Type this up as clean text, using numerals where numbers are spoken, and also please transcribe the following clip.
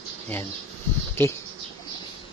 Ayan. Okay.